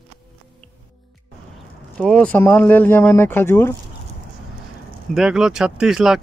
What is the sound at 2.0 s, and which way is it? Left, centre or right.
Speech, centre.